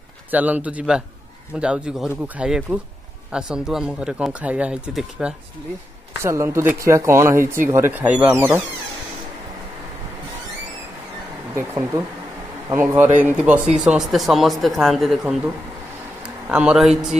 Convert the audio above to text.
ଚାଲନ୍ତୁ ଯିବା, ମୁଁ ଯାଉଛି ଘରକୁ ଖାଇବାକୁ। ଆସନ୍ତୁ, ଆମ ଘରେ କ'ଣ ଖାଇବା ହେଇଛି ଦେଖିବା। ଚାଲନ୍ତୁ ଦେଖିବା କ'ଣ ହେଇଛି ଘରେ ଖାଇବା ଆମର। ଦେଖନ୍ତୁ, ଆମ ଘରେ ଏମିତି ବସିକି ସମସ୍ତେ ଖାଆନ୍ତି। ଦେଖନ୍ତୁ, ଆମର ହେଇଛି।